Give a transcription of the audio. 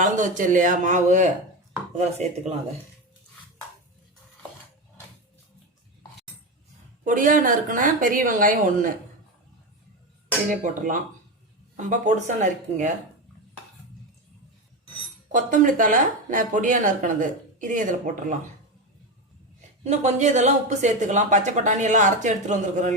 கலந்து வச்சோம் இல்லையா மாவு, அதில் சேர்த்துக்கலாம். அதை பொடியாக நறுக்குனா பெரிய வெங்காயம் 1 இதிலே போட்டுடலாம். ரொம்ப பொடுசாக நறுக்குங்க. கொத்தமல்லி தழை நான் பொடியாக நறுக்கினது இதையும் இதில் போட்டுடலாம். இன்னும் கொஞ்சம் இதெல்லாம் உப்பு சேர்த்துக்கலாம். பச்சை பட்டாணி எல்லாம் அரைச்சி எடுத்துகிட்டு வந்துருக்குறோம்.